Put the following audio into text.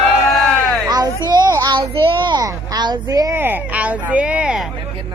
เอาสิเอาสิเอาสิเอาสิ